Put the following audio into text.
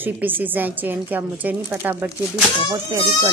3 pieces हैं chain के, अब मुझे नहीं पता, बट ये भी बहुत प्यारी।